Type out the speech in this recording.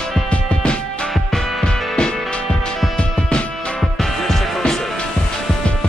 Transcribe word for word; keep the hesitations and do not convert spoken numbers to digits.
Jeszcze konserw.